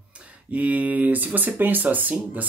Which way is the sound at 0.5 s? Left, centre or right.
Right.